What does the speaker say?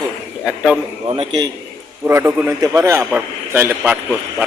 একটাও অনেকেই পুরাটুকু নিতে পারে, আবার চাইলে পাট।